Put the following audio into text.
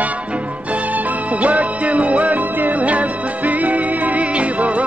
Working, working has to be the